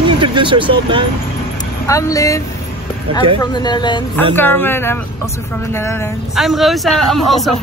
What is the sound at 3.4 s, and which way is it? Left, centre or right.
Speech, centre.